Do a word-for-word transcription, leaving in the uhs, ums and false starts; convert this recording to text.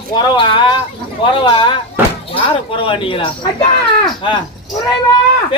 குறவா குறவா யாரு குறவா நீங்களா? குறைவா.